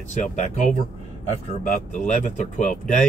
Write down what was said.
Itself back over after about the 11th or 12th day.